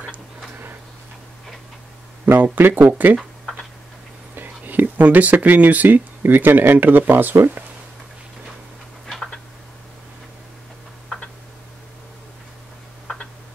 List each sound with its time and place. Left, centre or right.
2.3 s speech: right
4.4 s speech: right
7.3 s speech: right
9.0 s a sound: centre
13.0 s tick-tock: centre